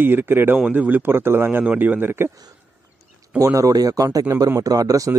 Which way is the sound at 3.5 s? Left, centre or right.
Right.